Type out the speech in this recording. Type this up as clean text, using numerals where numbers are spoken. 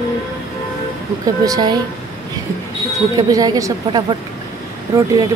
भूखे पिसाए के सब फटाफट रोटी।